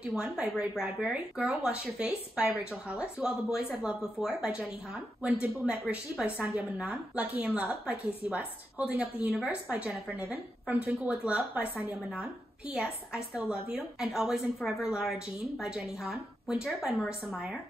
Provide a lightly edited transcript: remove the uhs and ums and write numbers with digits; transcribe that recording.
51 by Ray Bradbury, Girl Wash Your Face by Rachel Hollis, To All the Boys I've Loved Before by Jenny Han, When Dimple Met Rishi by Sandhya Menon, Lucky in Love by Kasie West, Holding Up the Universe by Jennifer Niven, From Twinkle with Love by Sandhya Menon, P.S. I Still Love You, and Always and Forever Lara Jean by Jenny Han, Winter by Marissa Meyer,